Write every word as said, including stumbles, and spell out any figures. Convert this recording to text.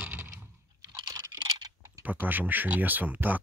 Покажем еще вес вам. Так.